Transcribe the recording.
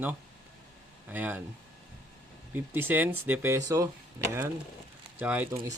No? Ayan. 50 cents de peso. Ayan. Tsaka itong isa.